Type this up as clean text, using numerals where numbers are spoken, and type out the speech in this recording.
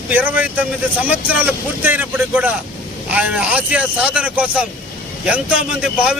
29 సంవత్సరాలు పూర్తయినప్పటికి కూడా ఆయన ఆశయ సాధన కోసం ఎంతో మంది భావి.